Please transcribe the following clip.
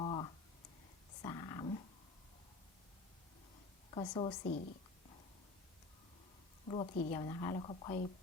3ก็โซ่4รวบทีเดียวนะคะ แล้วก็ค่อย